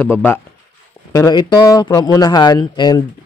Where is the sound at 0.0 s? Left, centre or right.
Centre.